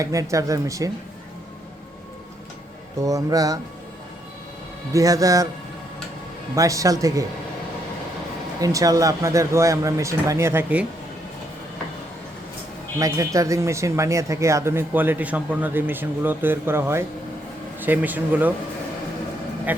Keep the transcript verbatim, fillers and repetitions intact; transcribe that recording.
Magnet charger machine. তো আমরা দুই হাজার বাইশ সাল থেকে ইনশাআল্লাহ আপনাদের দোয়ায় আমরা মেশিন বানিয়ে থাকি, magnet charging machine বানিয়ে থাকি। আধুনিক কোয়ালিটি সম্পন্ন যে মেশিনগুলো তৈরি করা হয়, সেই মেশিনগুলো।